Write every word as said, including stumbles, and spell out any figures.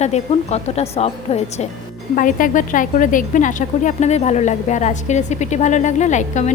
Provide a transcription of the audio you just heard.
দেখুন কতটা সফট হয়েছে। বাড়িতে একবার ট্রাই করে দেখবেন, আশা করি আপনাদের ভালো লাগবে। আর আজকের রেসিপিটি ভালো লাগলে লাইক, কমেন্ট।